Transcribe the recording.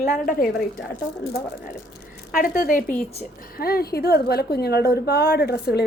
പിള്ളേരുടെ ഫേവറേറ്റാണ് കേട്ടോ, എന്താ പറഞ്ഞാലും. അടുത്തത് പീച്ച്. ഇതും അതുപോലെ കുഞ്ഞുങ്ങളുടെ ഒരുപാട് ഡ്രസ്സുകൾ.